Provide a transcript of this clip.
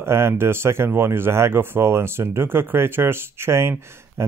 And the second one is the Hagafell and Sundhnúka craters chain. And